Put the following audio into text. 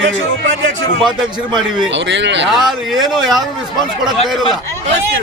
ಉಪಾಧ್ಯಕ್ಷರು ಮಾಡೀವಿ. ಯಾರು ಏನು ಯಾರು ರೆಸ್ಪಾನ್ಸ್ ಕೊಡಕ್ ಇರಲ್ಲ.